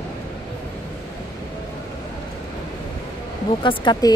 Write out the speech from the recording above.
Bukas kati.